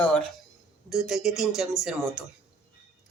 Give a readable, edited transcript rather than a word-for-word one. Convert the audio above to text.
2 থেকে 3 চামচের মতো।